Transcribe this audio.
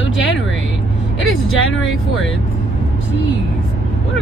January. It is January 4th. Jeez. What